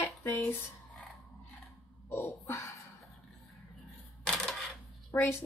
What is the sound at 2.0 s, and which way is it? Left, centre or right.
Speech, left.